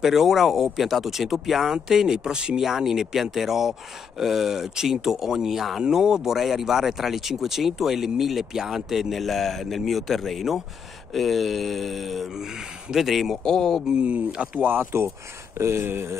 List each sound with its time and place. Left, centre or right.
0.0 s speech: centre
13.4 s a man's voice: centre
13.9 s speech: right
14.6 s speech: right